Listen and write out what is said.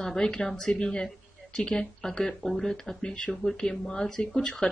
सहाबा इकराम से भी है, ठीक है। अगर औरत अपने शोहर के माल से कुछ खर्च।